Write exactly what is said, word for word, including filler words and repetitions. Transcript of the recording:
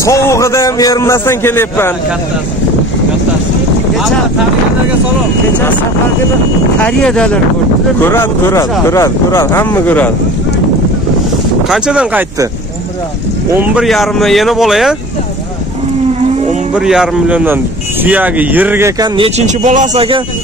Sovug'ida ham erinmasdan kelyapman. Kattasi. Kattasi. Kecha taniganlarga salom. Kecha safarga Koreyadalar ko'rdi. Ko'radi, ko'radi, ko'radi, ko'radi, hamma ko'radi. Qanchadan qaytdi? o'n bir yarimdan yana bola ya? o'n bir yarim milliondan suyagi yirik ekan. Nechinchi bolasi aka?